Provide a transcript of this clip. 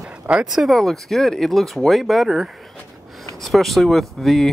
I'd say that looks good. It looks way better, especially with the